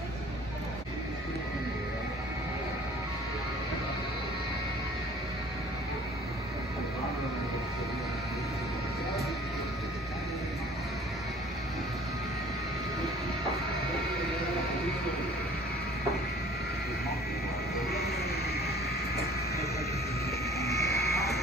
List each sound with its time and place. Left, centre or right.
20.5 s music: centre